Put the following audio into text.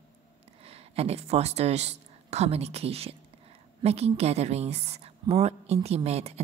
And it fosters communication, making gatherings more intimate.